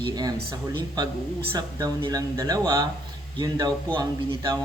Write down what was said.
Sa huling pag-uusap daw nilang dalawa, yun daw po ang binitawang